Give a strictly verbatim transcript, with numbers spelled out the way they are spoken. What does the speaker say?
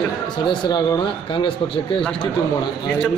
ಸದಸ್ಯರಾಗೋಣ, ಕಾಂಗ್ರೆಸ್ ಪಕ್ಷಕ್ಕೆ ಶಕ್ತಿ ತುಂಬೋಣ.